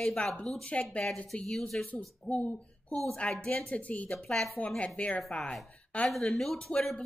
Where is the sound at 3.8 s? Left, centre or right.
Left.